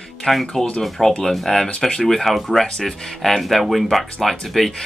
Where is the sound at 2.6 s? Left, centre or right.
Centre.